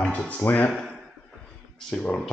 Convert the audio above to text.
Its length. See what I'm